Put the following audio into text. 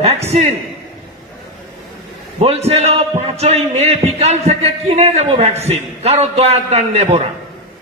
Vaccine বলছিল 5ই মে বিকাল থেকে কিনে দেব ভ্যাকসিন, কারো দয়ার দান নেব না।